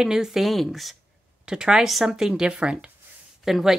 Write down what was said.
New things, to try something different than what